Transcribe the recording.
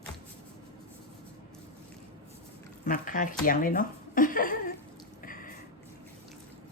หมักคาเขียงเลยเนาะ